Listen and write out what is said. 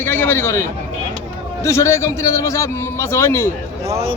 কাকে বাড়ি করে 200 টাকা কম 3000 মাছ হয়নি।